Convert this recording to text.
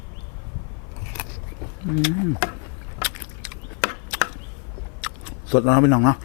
สดแล้วเนาะพี่น้องเนาะ